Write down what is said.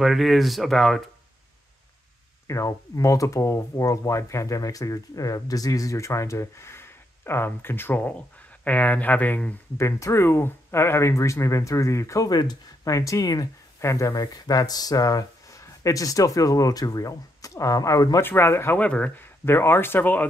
But it is about, multiple worldwide pandemics that diseases you're trying to control. And having recently been through the COVID-19 pandemic, that's it just still feels a little too real. I would much rather, however, there are several other